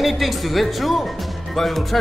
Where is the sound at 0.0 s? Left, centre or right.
Centre.